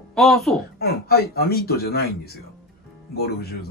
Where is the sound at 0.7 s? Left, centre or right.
Left.